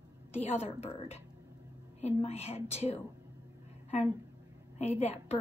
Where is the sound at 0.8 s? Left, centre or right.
Left.